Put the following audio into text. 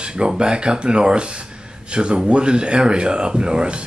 Go back up north to the wooded area up north.